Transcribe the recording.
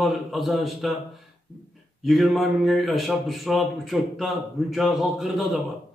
Бар Къазанышда 20 мингге яшап, бу сагьат учётда, мунча халкъ къырда да бар.